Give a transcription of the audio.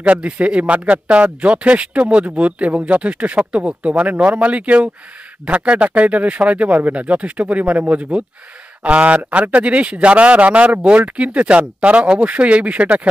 Mudguard দিছে, এই মাডগার্ডটা যথেষ্ট মজবুত এবং যথেষ্ট শক্তপোক্ত, মানে নর্মালি কেউ ধাক্কায় ধাক্কায় এটা সরাইতে পারবে না, যথেষ্ট পরিমাণে মজবুত। আর আরেকটা জিনিস, যারা রানার বোল্ট কিনতে চান তারা অবশ্যই এই বিষয়টা খেয়াল